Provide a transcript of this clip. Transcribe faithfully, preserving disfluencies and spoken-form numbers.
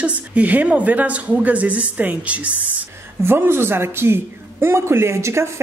E remover as rugas existentes. Vamos usar aqui uma colher de café.